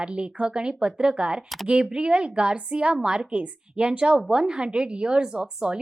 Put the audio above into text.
लेखक आणि पत्रकार गेब्रियल गार्सिया मार्केस यांच्या 100 इयर्स ऑफ.